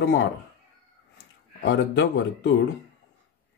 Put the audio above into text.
પ્રમાણ અર્ધવર્તુળ.